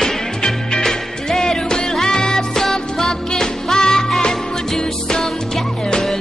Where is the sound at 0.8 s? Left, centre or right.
Centre.